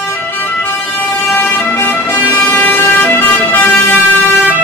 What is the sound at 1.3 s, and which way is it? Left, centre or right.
Vehicle, left.